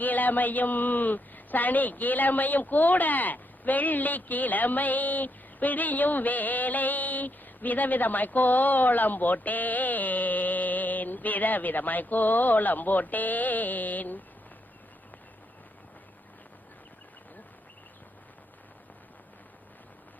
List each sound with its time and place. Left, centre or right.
0.0 s a woman's voice: left